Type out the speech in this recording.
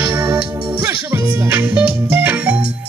Pressure and slide.